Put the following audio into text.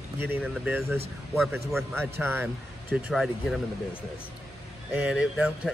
getting in the business, or if it's worth my time to try to get them in the business. And it don't.